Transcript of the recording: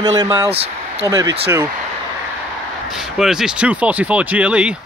Million miles, or maybe two. Whereas this 244 GLE,